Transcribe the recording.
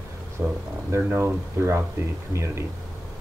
So they're known throughout the community.